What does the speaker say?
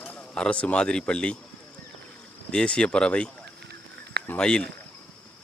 அரசு மாதிரி பள்ளி. தேசிய பறவை மயில்.